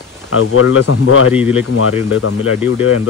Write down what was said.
അതുപോലുള്ള സംഭവം ആ രീതിയിലേക്ക് മാറിയിട്ടുണ്ട്. തമ്മിൽ അടികൂടിയോ എന്തോ.